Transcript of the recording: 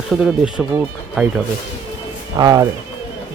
100 থেকে 150 foot height হবে। আর